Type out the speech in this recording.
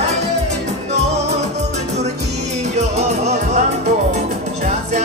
Domnul Turniu.